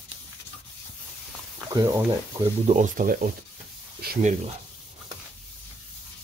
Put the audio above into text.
Koje one koje budu ostale od šmirgla.